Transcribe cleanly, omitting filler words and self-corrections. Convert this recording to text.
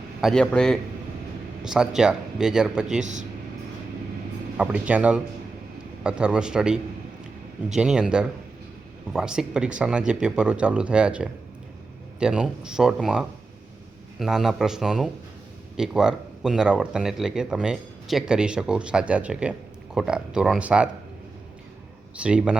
આજે આપણે 7/4/2025 આપણી ચેનલ અથર્વ સ્ટડી, જેની અંદર વાર્ષિક પરીક્ષાના જે પેપરો ચાલુ થયા છે તેનું શોર્ટમાં નાના પ્રશ્નોનું એકવાર પુનરાવર્તન, એટલે કે તમે ચેક કરી શકો સાચા છે કે ખોટા. ધોરણ 7, શ્રી બના.